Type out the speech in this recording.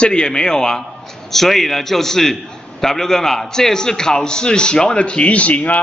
这里也没有啊，所以呢就是 W 跟 R，这也是考试喜欢问的题型啊。